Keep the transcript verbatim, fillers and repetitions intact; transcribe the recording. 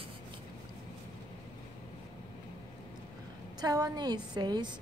Taiwanese says.